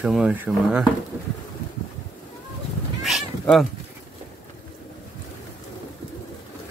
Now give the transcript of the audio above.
Şuma şuma. Al.